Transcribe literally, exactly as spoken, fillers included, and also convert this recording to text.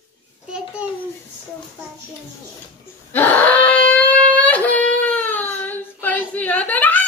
Spicy. Ah!